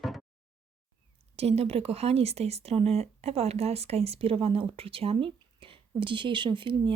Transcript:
Dzień dobry kochani, z tej strony Ewa Argalska, inspirowana uczuciami. W dzisiejszym filmie